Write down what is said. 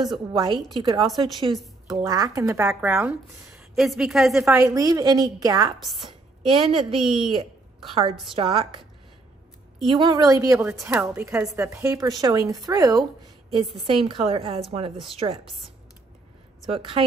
White. You could also choose black in the background, is because if I leave any gaps in the cardstock, you won't really be able to tell because the paper showing through is the same color as one of the strips. So it kind